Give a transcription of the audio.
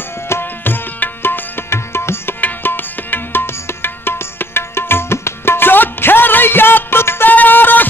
चोखे रैयत ते।